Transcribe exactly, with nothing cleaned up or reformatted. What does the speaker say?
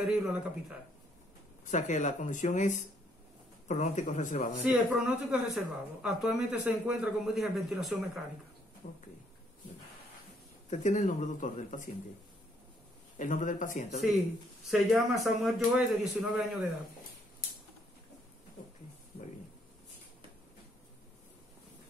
A la capital. O sea que la condición es pronóstico reservado. Sí, el pronóstico es reservado. Actualmente se encuentra, como dije, en ventilación mecánica. Ok. ¿Usted tiene el nombre, doctor, del paciente? ¿El nombre del paciente? Sí, se llama Samuel Joel, de diecinueve años de edad. Ok, muy bien.